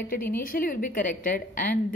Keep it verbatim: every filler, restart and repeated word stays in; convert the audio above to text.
Initially will be corrected, and